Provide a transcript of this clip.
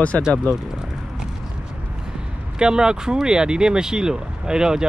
Set up လုပ်နေပါတယ်။ Camera crew တွေကဒီနေ့မရှိလို့အဲ့တော့။